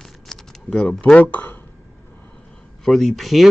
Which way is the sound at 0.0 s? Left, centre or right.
Centre.